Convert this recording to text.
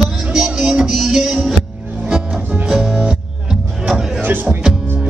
Find it in the end. Just wait.